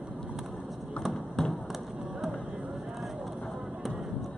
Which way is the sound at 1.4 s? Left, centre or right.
Centre.